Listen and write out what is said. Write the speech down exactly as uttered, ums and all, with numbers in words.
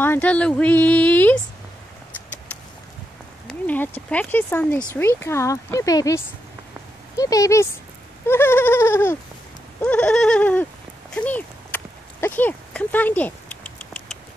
Wanda Louise. You're gonna have to practice on this recall. Here, babies. Here, babies. Ooh, ooh. Come here. Look here. Come find it.